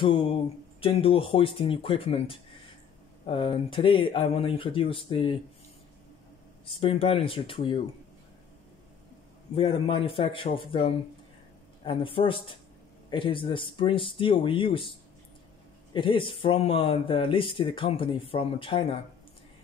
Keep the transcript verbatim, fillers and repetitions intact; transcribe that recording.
To Zhendu Hoisting Equipment. Uh, today I want to introduce the spring balancer to you. We are the manufacturer of them, and first it is the spring steel we use. It is from uh, the listed company from China.